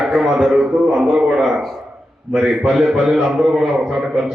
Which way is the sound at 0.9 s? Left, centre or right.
Centre.